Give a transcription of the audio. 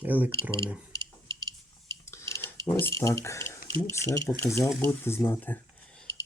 Електрони. Ось так. Ну, все показав, будете знати.